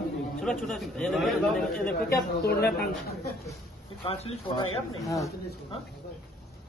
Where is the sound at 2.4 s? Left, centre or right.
Left.